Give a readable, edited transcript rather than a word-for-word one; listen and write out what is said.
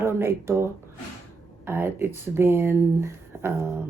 Araw na ito at it's been